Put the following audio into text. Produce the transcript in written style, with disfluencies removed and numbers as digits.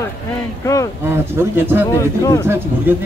앵콜. 아, 저는 괜찮은데 애들이 괜찮을지 모르겠네요.